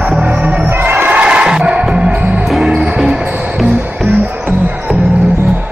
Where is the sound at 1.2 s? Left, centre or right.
Centre.